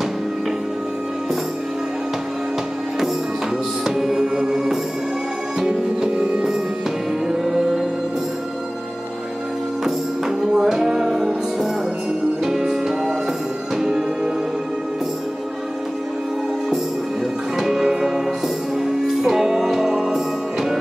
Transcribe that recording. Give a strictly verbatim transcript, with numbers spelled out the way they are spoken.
'Cause you'll still be here. The weather turns to blue skies will appear. When your curse falls.